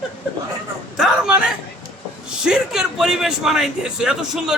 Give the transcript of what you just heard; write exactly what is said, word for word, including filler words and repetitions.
তার মানে শিরকের পরিবেশ বানাই দিয়েছে এত সুন্দর।